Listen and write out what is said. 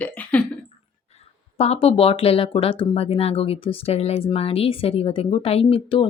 ಪಾಪು ಬಾಟ್ಲೆಲ್ಲ ಕೂಡ ತುಂಬ ದಿನ ಆಗೋಗಿತ್ತು ಸ್ಟೆರಿಲೈಸ್ ಮಾಡಿ. ಸರಿ, ಇವತ್ತು ಹೆಂಗೂ ಟೈಮ್ ಇತ್ತು.